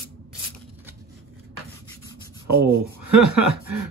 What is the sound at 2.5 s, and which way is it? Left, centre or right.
Speech, right.